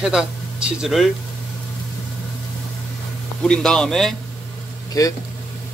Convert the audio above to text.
체다 치즈를 뿌린 다음에 이렇게.